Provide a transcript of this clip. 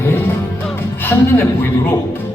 한눈에 보이도록.